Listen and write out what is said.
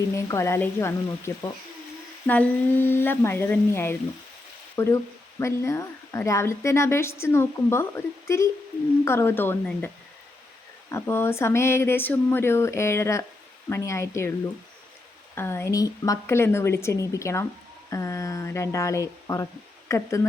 പിന്നെയും കൊലാലേക്ക് വന്ന് നോക്കിയപ്പോൾ നല്ല മഴ തന്നെയായിരുന്നു. ഒരു വല്ല രാവിലത്തേനെ അപേക്ഷിച്ച് നോക്കുമ്പോൾ ഒരിത്തിരി കുറവ് തോന്നുന്നുണ്ട്. അപ്പോൾ സമയം ഏകദേശം ഒരു 7:30 മണിയായിട്ടേ ഉള്ളൂ. ഇനി മക്കളെ ഒന്ന് വിളിച്ചെണീപ്പിക്കണം. രണ്ടാളെ ഉറക്കത്തുനിന്ന്.